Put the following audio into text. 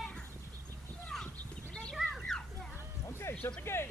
Okay, shut the gate.